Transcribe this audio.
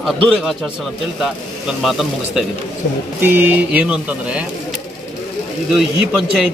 ಅದ್ದೂರಿಯಾಗಿ ಆಚರಿಸೋಣ ಅಂತ ಹೇಳ್ತಾ ನನ್ನ ಮಾತನ್ನು ಮುಗಿಸ್ತಾ ಇದ್ದೀನಿ. ಏನು ಅಂತಂದರೆ, ಇದು ಈ ಪಂಚಾಯತ್.